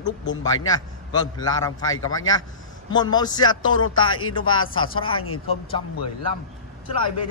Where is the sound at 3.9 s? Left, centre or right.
Left.